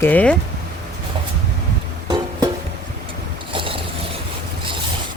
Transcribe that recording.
개.